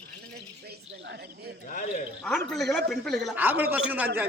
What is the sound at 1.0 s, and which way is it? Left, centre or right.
Speech, right.